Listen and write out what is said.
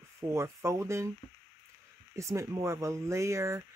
for folding. It's meant more of a layer.